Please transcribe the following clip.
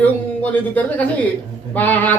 Yung ano Duterte kasi.